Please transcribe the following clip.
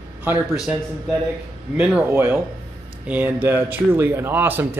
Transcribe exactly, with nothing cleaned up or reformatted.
hundred percent synthetic mineral oil, and uh, truly an awesome